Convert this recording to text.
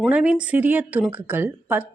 உணவின் சிறிய துணுக்குகள்.